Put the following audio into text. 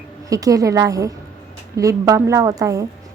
हे केलेलं आहे. लिप बाम लावत आहे.